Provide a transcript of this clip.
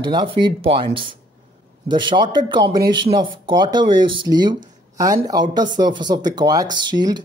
Antenna feed points. The shorted combination of quarter wave sleeve and outer surface of the coax shield.